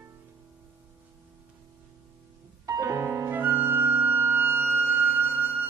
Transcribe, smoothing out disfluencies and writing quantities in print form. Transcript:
(no speech)